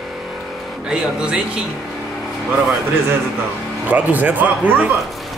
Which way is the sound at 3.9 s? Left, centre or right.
Right.